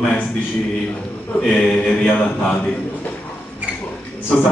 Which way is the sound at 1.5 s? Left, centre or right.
Centre.